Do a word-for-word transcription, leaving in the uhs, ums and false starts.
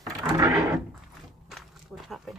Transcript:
What happened?